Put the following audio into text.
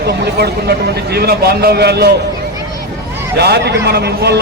ముడిపడుతున్నటువంటి జీవన బాంధవ్యాల్లో జాతికి మనం ఇవ్వాల.